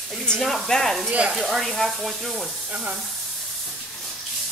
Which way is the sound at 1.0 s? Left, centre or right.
Right.